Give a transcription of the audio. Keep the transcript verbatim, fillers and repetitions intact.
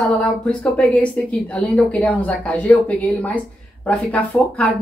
Lá, por isso que eu peguei esse daqui. Além de eu querer uns A K G, eu peguei ele mais pra ficar focado.